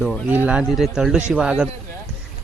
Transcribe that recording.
ಇಲ್ಲ ಅಂದಿದ್ರೆ ತಳ್ಳು ಶಿವ ಆಗೋದು.